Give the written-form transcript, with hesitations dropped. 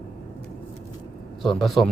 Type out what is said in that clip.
ส่วนผสม